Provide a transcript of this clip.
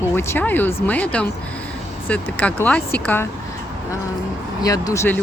Чаю з медом. Це така класика. Я дуже люблю.